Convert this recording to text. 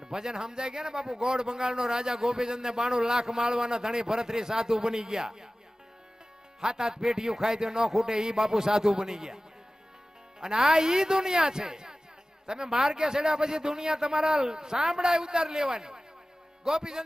ભજન સમજાય ગયા ને બાપુ? ગોળ બંગાળનો રાજા ગોપીચંદ ને 92 લાખ માળવાના ધણી ભરથરી સાધુ બની ગયા. હાથ હાથ પેઢીયું ખાય તો ન ખૂટે, ઈ બાપુ સાધુ બની ગયા. અને આ ઈ દુનિયા છે. તમે માર્ગે ચડ્યા પછી દુનિયા તમારા સાંભળાય ઉતાર લેવાની. ગોપીચંદ.